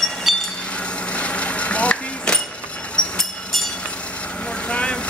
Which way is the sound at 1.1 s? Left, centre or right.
Left.